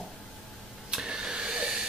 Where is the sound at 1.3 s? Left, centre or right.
Right.